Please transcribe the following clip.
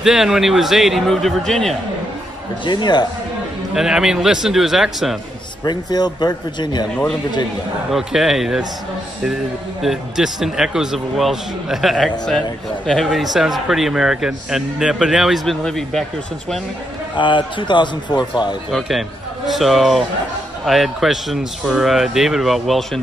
Then when he was 8, he moved to Virginia. Virginia. And I mean, listen to his accent. Springfield, Burke, Virginia, Northern Virginia. Okay, that's the distant echoes of a Welsh accent. But he sounds pretty American. But now he's been living back here since when? 2004-5. Okay, so I had questions for David about Welsh.